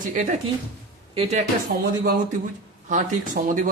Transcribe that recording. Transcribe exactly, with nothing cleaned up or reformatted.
এটা কি? এটা একটা সমদ্বিবাহু ত্রিভুজ। হ্যাঁ, ঠিক, সমদ্বিবাহু।